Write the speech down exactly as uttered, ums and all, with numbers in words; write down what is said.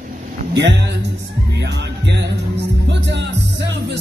Guests, we are guests. Put our selfish.